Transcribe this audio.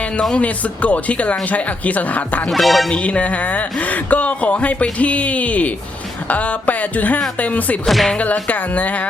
นน้องเนซึโกะที่กำลังใช้อัคคีสถาตันตัวนี้นะฮะ ก็ขอให้ไปที่8.5 เต็ม 10 คะแนนกันแล้วกันนะฮะ